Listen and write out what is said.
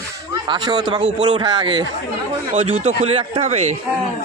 আসো, তোমাকে উপরে উঠায় আগে। ও জুতো খুলে রাখতে হবে।